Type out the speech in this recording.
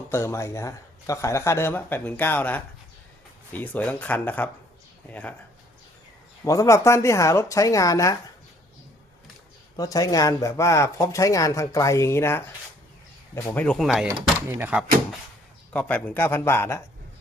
เติมมาอีกนะฮะ ก็ขายราคาเดิมอะ89,000นะฮะ สีสวยทั้งคันนะครับนี่ฮะ เหมาะสำหรับท่านที่หารถใช้งานนะฮะ รถใช้งานแบบว่าพร้อมใช้งานทางไกลอย่างนี้นะฮะ เดี๋ยวผมให้ดูข้างในนี่นะครับผม ก็89,000 บาทนะ